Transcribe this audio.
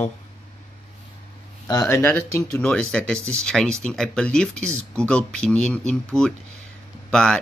Another thing to note is that there's this Chinese thing. I believe this is Google Pinyin input, but